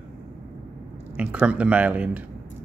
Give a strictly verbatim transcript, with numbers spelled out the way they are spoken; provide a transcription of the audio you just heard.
and crimp the male end.